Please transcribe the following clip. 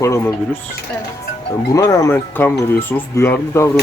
Koronavirüs. Evet. Buna rağmen kan veriyorsunuz. Duyarlı davranıyorsunuz.